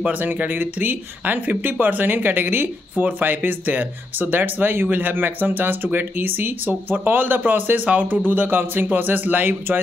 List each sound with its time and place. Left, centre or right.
0.1 s speech: right